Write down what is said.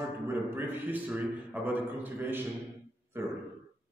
With a brief history about the cultivation theory.